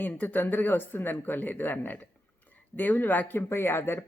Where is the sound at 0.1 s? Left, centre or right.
Left.